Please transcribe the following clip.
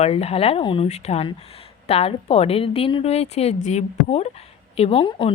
ঢালার অনুষ্ঠান। তার পরের দিন রয়েছে জীবভোর এবং।